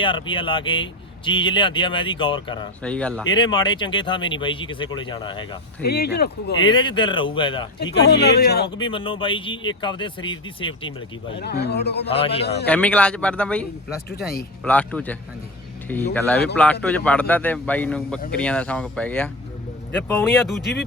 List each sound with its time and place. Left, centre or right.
0.0 s speech: centre
2.8 s speech: centre
3.2 s speech: centre
5.8 s speech: left
6.6 s speech: centre
7.8 s speech: left
8.8 s speech: centre
11.3 s speech: left
12.0 s speech: left
12.4 s speech: left
12.6 s speech: centre